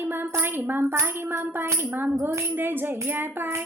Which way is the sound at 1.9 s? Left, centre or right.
Right.